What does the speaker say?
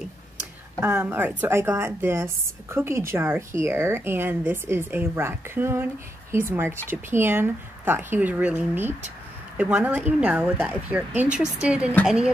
All right, so I got this cookie jar here, and this is a raccoon. He's marked Japan. Thought he was really neat. I want to let you know that if you're interested in any of